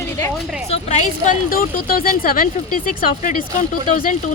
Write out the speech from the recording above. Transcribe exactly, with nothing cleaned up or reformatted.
So price ಬಂದು two thousand seven fifty six after discount two thousand two.